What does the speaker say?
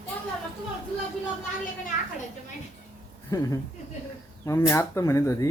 त्यांना तुम्हाला जुलाब बिलाब लागले का नाही आखाड्याच्या महिन्यात? मम्मी आत्ता म्हणत होती.